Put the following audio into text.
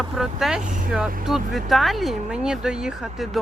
Про те, що тут в Італії мені доїхати до